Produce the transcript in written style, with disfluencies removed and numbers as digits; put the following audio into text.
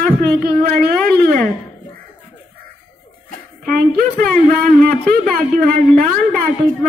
Of making one earlier. Thank you, friends. I am happy that you have learned that it